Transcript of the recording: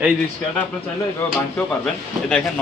এই রিক্সাটা আপনি চাইলে এভাবে ভাঙতেও পারবেন। এই দেখেন।